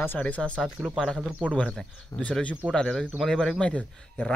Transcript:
6.5, 7 kilo पाला खाल्ला तर पोट भरत नाही. दुसऱ्या दिवशी पोट आले. तुम्हाला हे बऱ्याच माहिती आहे.